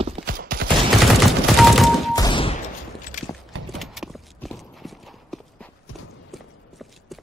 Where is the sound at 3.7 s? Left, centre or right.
Centre.